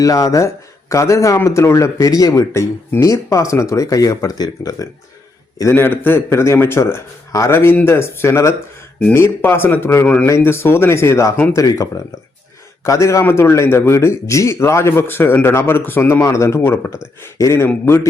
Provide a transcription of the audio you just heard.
இல்லாத கதிர்காமத்தில் உள்ள பெரிய வீட்டை நீர்ப்பாசனத்துறை கையகப்படுத்தியிருக்கின்றது. இதனையடுத்து பிரதி அமைச்சர் அரவிந்த செனரத் நீர்ப்பாசனத்துறையுடன் இணைந்து சோதனை செய்ததாகவும் தெரிவிக்கப்படுகின்றது. கதிர்காமத்தில் உள்ள இந்த வீடு ஜி ராஜபக்ச என்ற நபருக்கு சொந்தமானது என்று கூறப்பட்டது. எனினும் வீட்டில்